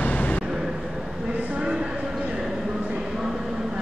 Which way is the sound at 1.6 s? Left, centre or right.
Right.